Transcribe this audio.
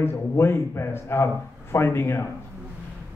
Way past out finding out.